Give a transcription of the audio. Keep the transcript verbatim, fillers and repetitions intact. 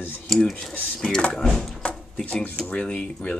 Huge spear gun. These things really, really.